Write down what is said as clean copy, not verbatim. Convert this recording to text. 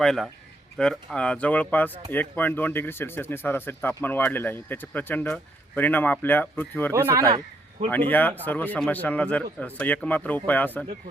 पाहिला तर जवळपास 1.2 डिग्री सेल्सिअसने सरासरी तापमान वाढलेलं आहे. त्याचे प्रचंड परिणाम आपल्या पृथ्वीवर दिसत आहे आणि या सर्व समस्यांना जर एकमात्र उपाय असेल.